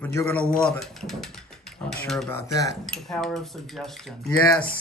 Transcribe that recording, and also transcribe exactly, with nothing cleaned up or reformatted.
But you're gonna love it. I'm sure about that. The power of suggestion. Yes.